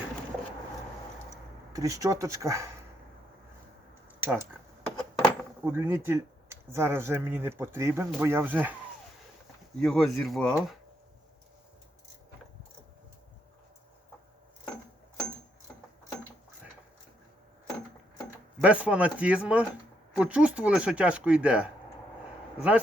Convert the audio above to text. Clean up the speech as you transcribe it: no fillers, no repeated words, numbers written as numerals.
Тріщоточка. Так. Удлинитель зараз вже мені не потрібен, бо я вже його зірвав. Без фанатізму. Почувствували, що тяжко йде. Значить,